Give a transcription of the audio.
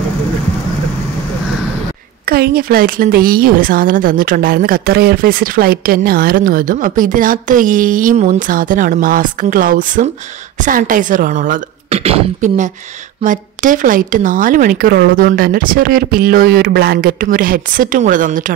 കഴിഞ്ഞ ഫ്ലൈറ്റിലും ഈ ഒരു സാധനം തന്നിട്ടുണ്ടായിരുന്നു. ഖത്തർ എയർവേസിന്റെ ഫ്ലൈറ്റ് തന്നെ ആയിരുന്നു അതും. അപ്പോൾ ഇതിനകത്ത് ഈ മൂന്ന് സാധനമാണ്, മാസ്കും ഗ്ലൗസും സാനിറ്റൈസറും ആണുള്ളത്. പിന്നെ മറ്റേ ഫ്ലൈറ്റ് 4 മണിക്കൂർ ഉള്ളത് കൊണ്ട് തന്നെ ഒരു ചെറിയൊരു പില്ലോയും ഒരു ബ്ലാങ്കറ്റും ഒരു ഹെഡ്സെറ്റും കൂടെ തന്നിട്ടുണ്ട്.